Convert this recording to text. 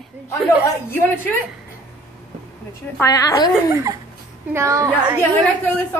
Oh no, you want to chew it? Want to chew it? No. Yeah, and I throw this.